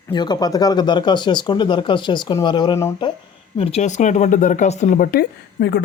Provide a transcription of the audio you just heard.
ఈ యొక్క పథకాలకు దరఖాస్తు చేసుకోండి. దరఖాస్తు చేసుకుని వారు ఎవరైనా ఉంటే మీరు చేసుకునేటువంటి దరఖాస్తులను బట్టి మీకు.